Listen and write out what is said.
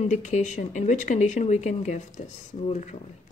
Indication, in which condition we can give this Voltarol.